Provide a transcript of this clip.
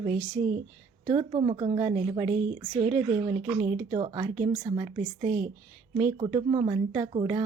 వేసి తూర్పు ముఖంగా నిలబడి సూర్యదేవునికి నీటితో అర్ఘ్యం సమర్పిస్తే మీ కుటుంబం అంతా కూడా.